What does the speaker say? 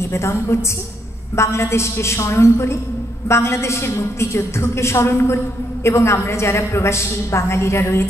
নিবেদন করছি বাংলাদেশকে স্মরণ করে, বাংলাদেশের মুক্তিযুদ্ধকে স্মরণ করে, এবং আমরা যারা প্রবাসী বাঙালিরা রয়েছে।